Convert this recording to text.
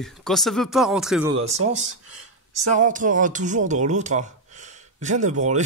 Quand ça veut pas rentrer dans un sens, ça rentrera toujours dans l'autre. Hein. Rien à branler.